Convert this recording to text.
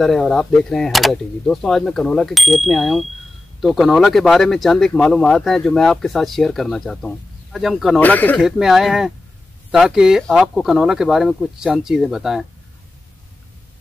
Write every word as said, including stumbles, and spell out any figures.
है और आप देख रहे हैं हैदर टीवी। दोस्तों, आज मैं कनोला के खेत में आया हूं, तो कनोला के बारे में चंद एक मालूमात हैं जो मैं आपके साथ शेयर करना चाहता हूं। आज हम कनोला के खेत में आए हैं ताकि आपको कनोला के बारे में कुछ चंद चीज़ें बताएं।